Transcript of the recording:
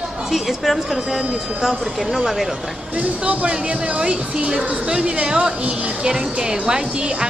Sí, esperamos que los hayan disfrutado porque no va a haber otra. Eso es todo por el día de hoy. Si les gustó el video y quieren que YG haga